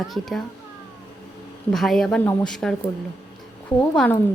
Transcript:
পাখিটা। ভাই আবার নমস্কার করলো, খুব আনন্দ।